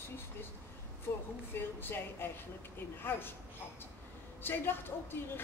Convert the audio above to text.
Precies wist voor hoeveel zij eigenlijk in huis had. Zij dacht ook die.